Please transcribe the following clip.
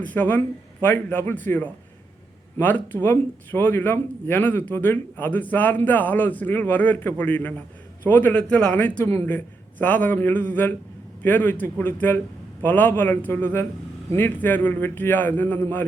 7500. மருத்துவம், சோதிடம் எனது தொழில். அது சார்ந்த ஆலோசனைகள் வரவேற்கப்படுகின்றன. சோதிடத்தில் அனைத்தும் உண்டு. சாதகம் எழுதுதல், பேர் வைத்து கொடுத்தல், பலாபலன் சொல்லுதல், நீட் தேர்வில் வெற்றியா அந்த மாதிரி.